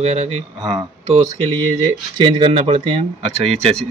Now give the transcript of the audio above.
वगैरह की। हाँ। तो उसके लिए ये चेंज करना पड़ते हैं। अच्छा, ये